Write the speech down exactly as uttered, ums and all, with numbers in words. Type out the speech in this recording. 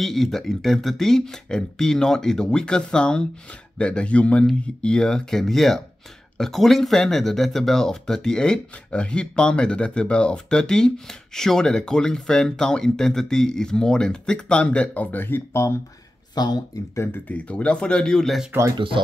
Is the intensity and P naught is the weakest sound that the human ear can hear. A cooling fan has a decibel of thirty-eight, a heat pump has a decibel of thirty. Show that the cooling fan sound intensity is more than six times that of the heat pump sound intensity. So without further ado, let's try to solve.